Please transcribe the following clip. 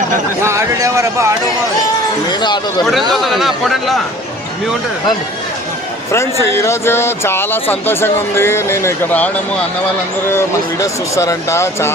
Auto driver అబ్బా, auto. నేను auto. Friends, ఈరోజు చాలా సంతోషంగా ఉంది నేను ఇక్కడ రావడము. అన్న వాళ్ళందరూ మన వీడియోస్ చూస్తారంట.